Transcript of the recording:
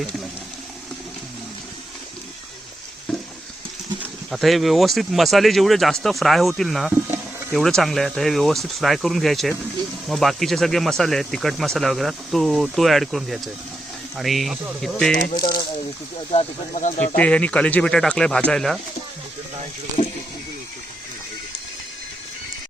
आता हे व्यवस्थित मसाले जेवढे जास्त फ्राय होतील ना तेवढे चांगले आहे. आता हे व्यवस्थित फ्राय करून घ्यायचे आहेत. मग बाकीचे सगळे मसाले आहेत, तिखट मसाला वगैरे तो तो ॲड करून घ्यायचा आहे. आणि इथे ह्यांनी कलेजी बेटा टाकलाय भाजायला.